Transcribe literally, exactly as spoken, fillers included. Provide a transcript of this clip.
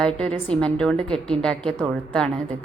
ആയിട്ടൊരു സിമന്റ് കൊണ്ട് കെട്ടിണ്ടാക്കിയ തൊഴുത്താണ് ഇത്.